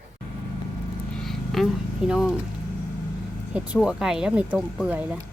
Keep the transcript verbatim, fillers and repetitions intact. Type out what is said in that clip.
อ่ะพี่น้อง เห็ดซั่วไก่แล้วนี่ต้มเปื่อยแล้ว